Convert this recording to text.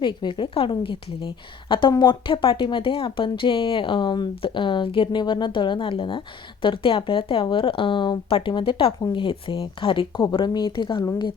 वेगवेगळे काढून घेतलेले. आता मोठ्या पाटीमध्ये आपण जे गिरणीवरनं दळण आलं ना, तर ते आपल्याला त्यावर पाटीमध्ये टाकून घ्यायचे. खारीक खोबरं मी इथे घालून घेतलं.